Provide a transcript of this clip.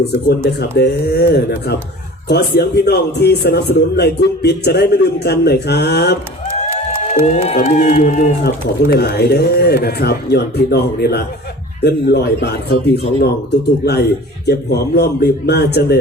สุคนนะครับเด้อนะครับ ขอเสียงพี่น้องที่สนับสนุนในกลุ่มปิดจะได้ไม่ลืมกันหน่อยครับ โอ้ก็มีอยู่ครับขอบคุณหลายๆเด้อนะครับย้อนพี่น้องนี่ละเงิน100 บาทของพี่ของน้องทุกๆไร่เก็บหอมรอมริบมาจังได้